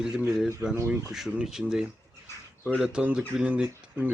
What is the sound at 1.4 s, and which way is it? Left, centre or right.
Speech, centre.